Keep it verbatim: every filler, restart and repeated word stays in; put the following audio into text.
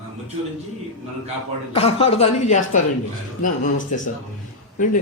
మృత్యు నుంచి మనం కాపాడు కాపాడడానికి చేస్తారండి. నా- నమస్తే సార్. అండి.